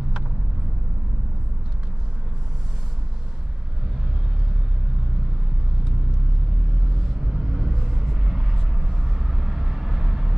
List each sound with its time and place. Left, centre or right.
7.3 s vehicle: centre